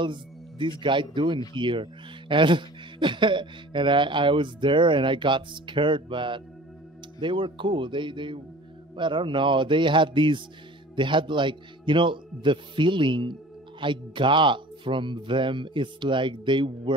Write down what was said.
Is this guy doing here? And I was there and I got scared, but they were cool. They I don't know. They had like, the feeling I got from them is like they